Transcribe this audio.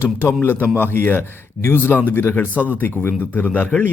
மற்றும் டாம் லத்தம் ஆகிய நியூசிலாந்து வீரர்கள் சதத்தை குவிந்திருந்தார்கள்.